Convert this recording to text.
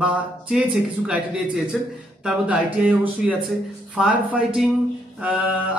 বা চেয়েছে, কিছু ক্রাইটেরিয়া চেয়েছেন, তার মধ্যে আইটিআই অবশ্যই আছে, ফায়ার ফাইটিং।